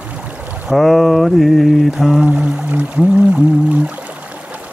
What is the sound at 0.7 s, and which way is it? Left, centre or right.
Speech, centre.